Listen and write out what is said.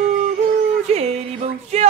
Boo, shitty boo.